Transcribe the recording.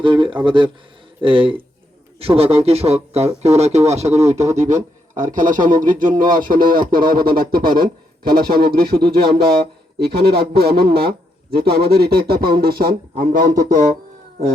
আমাদের এই শুভাকাঙ্ক্ষী কেউ না কেউ আশা করি ওইটাও দিবেন। আর খেলা সামগ্রীর জন্য আসলে আপনারা অবদান রাখতে পারেন। খেলা সামগ্রী শুধু যে আমরা এখানে রাখবো এমন না, যেহেতু আমাদের এটা একটা ফাউন্ডেশন, আমরা অন্তত।